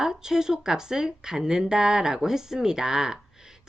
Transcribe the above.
최소값을 갖는다라고 했습니다.